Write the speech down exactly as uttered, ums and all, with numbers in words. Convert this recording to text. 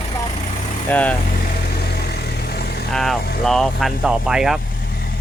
เออ อ้าว รอคันต่อไปครับ